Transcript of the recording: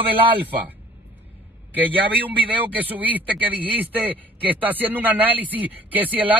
Del Alfa, que ya vi un video que subiste que dijiste que está haciendo un análisis, que si el